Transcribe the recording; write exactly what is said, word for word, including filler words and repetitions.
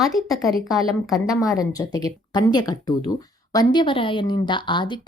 ಆದಿತ್ತ ಕರಿಕಾಲಂ ಕಂದಮಾರನ್ ಜೊತೆಗೆ ಪಂದ್ಯ ಕಟ್ಟುವುದು, ವಂದ್ಯವರಾಯನಿಂದ ಆದಿತ್ತ.